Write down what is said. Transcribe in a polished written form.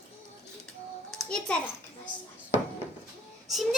Yeter arkadaşlar. Şimdi